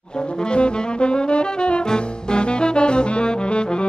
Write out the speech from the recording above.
(no speech)